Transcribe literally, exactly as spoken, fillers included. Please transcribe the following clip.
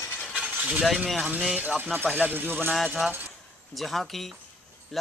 जुलाई में हमने अपना पहला वीडियो बनाया था, जहां की।